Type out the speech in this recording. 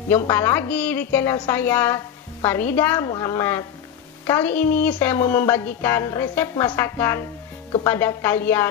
Jumpa lagi di channel saya, Farida Muhammad. Kali ini saya mau membagikan resep masakan kepada kalian.